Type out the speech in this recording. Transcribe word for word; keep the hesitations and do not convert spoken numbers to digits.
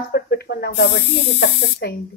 పెట్టుకున్నాం కాబట్టి ఇది సక్సెస్ అయింది.